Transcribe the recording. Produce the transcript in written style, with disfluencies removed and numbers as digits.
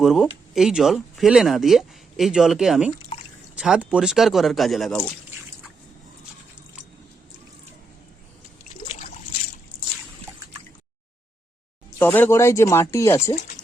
করব, এই জল ফেলে না দিয়ে এই জলকে আমি ছাদ পরিষ্কার করার কাজে লাগাবো। টবের গোড়ায় যে মাটি আছে